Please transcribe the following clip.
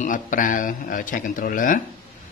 អត់ប្រើ charge controller។